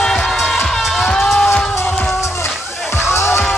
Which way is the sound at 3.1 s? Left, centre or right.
Left.